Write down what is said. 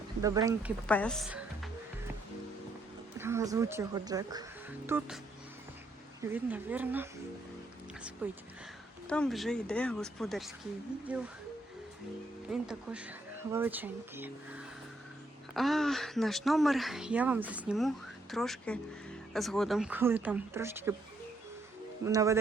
Добренький пес. Звуть його Джек. Тут він, навірно, спить. Там вже йде господарський відділ. Він також величенький. А наш номер я вам засніму трошки згодом, коли там трошечки наведе.